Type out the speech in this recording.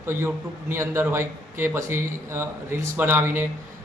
તો યુટ્યુબની અંદર હોય કે પછી રીલ્સ બનાવીને.